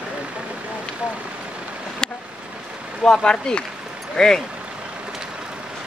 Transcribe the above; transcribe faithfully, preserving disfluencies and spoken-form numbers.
Buah, Parti. Ven.